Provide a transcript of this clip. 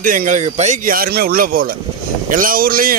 எங்களுக்கு பைக் யாருமே உள்ளே போகல. எல்லா ஊர்லேயும்.